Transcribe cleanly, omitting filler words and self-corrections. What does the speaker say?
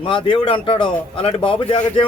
మా దేవుడు అంటాడో అలాంటి బాబు జగజ్జీవన్.